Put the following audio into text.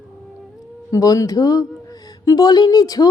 বন্ধু, বলিনি।